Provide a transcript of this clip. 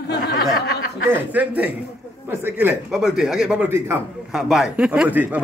Like that. Okay, same thing. But circulate. Bubble tea. Okay, bubble tea, come. Buy. Bubble tea. Bubble.